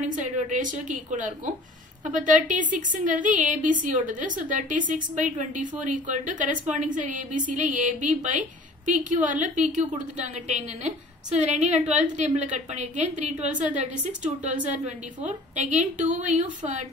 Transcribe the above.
சைடோட ரேஷியோக்கு ஈக்குவலாக இருக்கும். அப்போ 36ங்கிறது ஏபிசியோடது. So 36 by 24 equal to corresponding side ஏபிசியில் AB by பிக்யூஆரில் PQ கொடுத்துட்டாங்க 10ன்னு. ஸோ இது ரெண்டையும் நான் 12th டேபிளில் கட் பண்ணியிருக்கேன். 3 12s are 36, 2 12s are 24. Again டூவையும்.